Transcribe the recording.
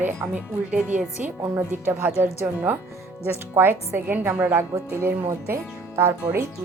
আমি উল্টে দিয়েছি অন্য দিকটা ভাজার জন্য। জাস্ট কয়েক সেকেন্ড আমরা রাখবো তেলের মধ্যে, তারপরেই।